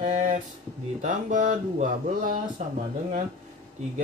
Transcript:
X ditambah 12 sama dengan 3.